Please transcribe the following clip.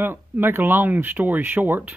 Well, make a long story short,